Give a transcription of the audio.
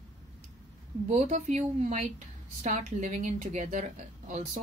Both of you might start living in together also.